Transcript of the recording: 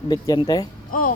Bit yan, te? Oh.